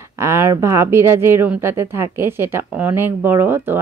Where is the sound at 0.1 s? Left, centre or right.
Centre.